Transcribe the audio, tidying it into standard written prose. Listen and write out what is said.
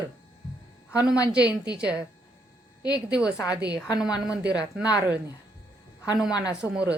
हनुमान जयंतीच्या एक दिवस आधी हनुमान मंदिरात नारळ न्या. हनुमानासमोर.